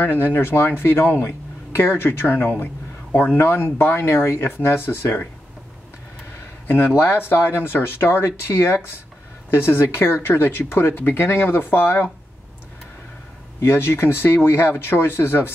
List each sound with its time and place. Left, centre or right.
0.0 s speech: left
7.0 s speech: left
13.6 s speech: left